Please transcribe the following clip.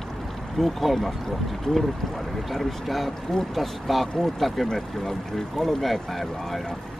Tukholmasta kohti Turkua, niin me tarvitsisi tehdä 660 kilometriä 3 päivää ajaa.